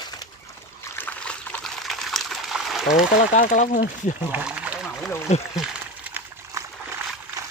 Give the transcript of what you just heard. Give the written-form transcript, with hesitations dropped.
Ủa, có cá lóc nữa. Nổi luôn.